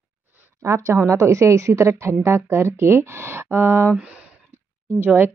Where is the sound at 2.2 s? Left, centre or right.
Right.